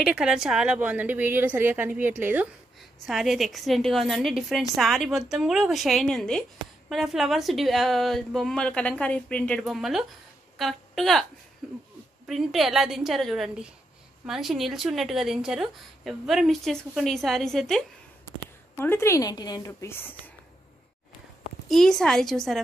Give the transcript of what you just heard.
బయట కలర్ చాలా బాగుందండి, వీడియోలో సరిగా కనిపించట్లేదు. శారీ అయితే ఎక్సలెంట్గా ఉందండి. డిఫరెంట్ శారీ మొత్తం కూడా ఒక షైన్ ఉంది. మళ్ళీ ఫ్లవర్స్ బొమ్మలు, కలంకారీ ప్రింటెడ్ బొమ్మలు కరెక్ట్గా ప్రింట్ ఎలా దించారో చూడండి, మనిషి నిల్చున్నట్టుగా దించారు. ఎవ్వరు మిస్ చేసుకోకుండా ఈ శారీస్ అయితే ఓన్లీ 399 రూపీస్. ఈ శారీ చూసారా?